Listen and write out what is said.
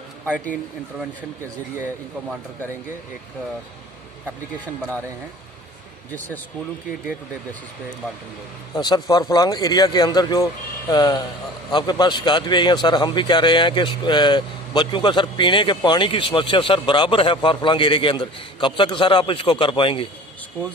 IT intervention के ज़रिए इनको मॉनिटर करेंगे। एक एप्लीकेशन बना रहे हैं जिससे स्कूलों की day to day basis पे मॉनिटरिंग होगी। सर, फार फ्लांग एरिया के अंदर जो आपके पास शिकायत भी आई है सर, हम भी कह रहे हैं कि बच्चों का सर पीने के पानी की समस्या सर बराबर है फार फ्लांग एरिया के अंदर। कब तक सर आप इसको कर पाएंगे? स्कूल।